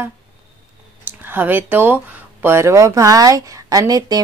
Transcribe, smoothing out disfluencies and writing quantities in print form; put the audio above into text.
હવે તો પર્વભાઈ અને